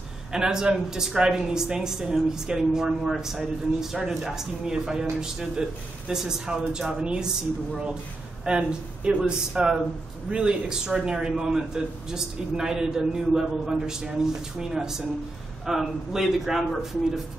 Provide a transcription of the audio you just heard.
And as I'm describing these things to him, he's getting more and more excited, and he started asking me if I understood that this is how the Javanese see the world. And it was a really extraordinary moment that just ignited a new level of understanding between us and laid the groundwork for me to